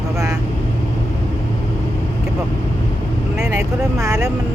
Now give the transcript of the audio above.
เพราะว่า แกบอก ไหนๆก็ได้มาแล้วมัน